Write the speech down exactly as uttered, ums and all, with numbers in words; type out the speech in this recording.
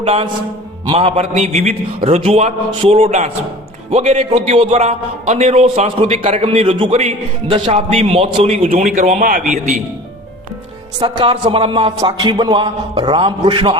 Dance, મહાભારતની વિવિધ રજૂઆત, solo dance વગેરે કૃતિઓ દ્વારા અનેરો સાંસ્કૃતિક કાર્યક્રમની રજૂ કરી દશાબ્દી મહોત્સવની ઉજવણી કરવામાં આવી હતી. સત્કાર સમારંભના સાક્ષી બનવા રામકૃષ્ણ.